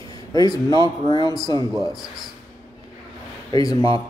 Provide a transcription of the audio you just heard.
These are Knockaround sunglasses. These are my